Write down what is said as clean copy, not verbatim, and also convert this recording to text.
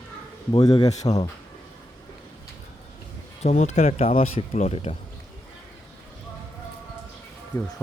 বৈধ গ্যাস সহ। চমৎকার একটা আবাসিক প্লট এটা।